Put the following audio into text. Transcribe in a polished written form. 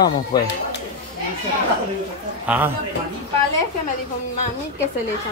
Vamos pues. Ah. Lo principal es que me dijo mi mami que se le echa.